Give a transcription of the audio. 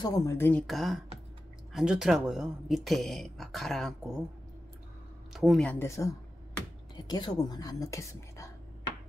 소금을 넣으니까 안 좋더라고요. 밑에 막 가라앉고 도움이 안 돼서 깨소금은 안 넣겠습니다.